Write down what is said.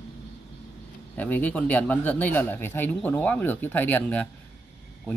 Tại vì cái con đèn bán dẫn đây là lại phải thay đúng của nó mới được, chứ thay đèn của.